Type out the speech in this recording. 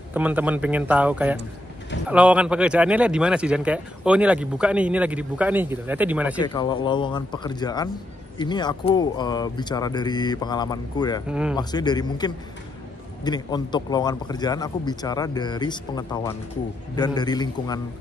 Teman-teman pengen tahu kayak lowongan pekerjaannya lihat di mana sih, dan kayak oh ini lagi buka nih, ini lagi dibuka nih gitu. Lihatnya di mana sih? Oke, kalau lowongan pekerjaan ini aku bicara dari pengalamanku ya. Maksudnya dari mungkin gini, untuk lowongan pekerjaan aku bicara dari sepengetahuanku dan dari lingkungan.